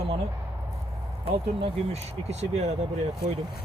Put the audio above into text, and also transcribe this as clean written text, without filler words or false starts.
Zamanı altınla gümüş ikisi bir arada buraya koydum.